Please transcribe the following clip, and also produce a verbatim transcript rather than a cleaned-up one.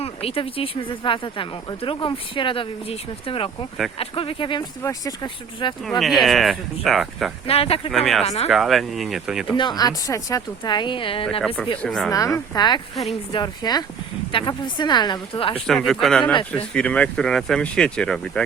I to widzieliśmy ze dwa lata temu. Drugą w Świeradowie widzieliśmy w tym roku. Tak. Aczkolwiek ja wiem, czy to była ścieżka wśród drzew, to była wieża Nie, wśród drzew. tak, tak. No ale tak reklamowana. Namiastka, ale nie, nie, nie, to nie to. No a trzecia tutaj e, na Taka wyspie profesjonalna. Uznam, tak, w Heringsdorfie. Taka profesjonalna, bo to aż Zresztą prawie dwa kilometry. wykonana przez firmę, która na całym świecie robi, tak?